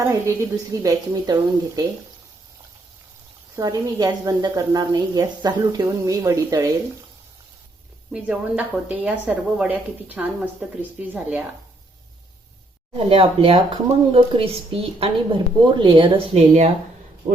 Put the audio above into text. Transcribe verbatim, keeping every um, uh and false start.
राहिलेली दुसरी बॅच मी तळून घेते. सॉरी, मी गॅस बंद करणार नाही, गॅस चालू ठेवून मी वडी तळेल. मी जवळून दाखवते, या सर्व वड्या किती छान मस्त क्रिस्पी झाल्या. झाल्या आपल्या खमंग क्रिस्पी आणि भरपूर लेअर असलेल्या.